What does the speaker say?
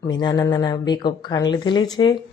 મેં નાના નાના 2 કપ ખાંડ લીધેલી છે.